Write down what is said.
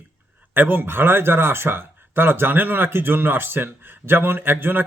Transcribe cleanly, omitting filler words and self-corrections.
এবং ভাড়ায় যারা আসা তারা জানেনও না কি জন্য আসছেন। যেমন একজনা।